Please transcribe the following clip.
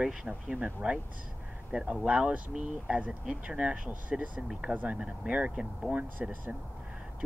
Of Human Rights that allows me as an international citizen, because I'm an American-born citizen, to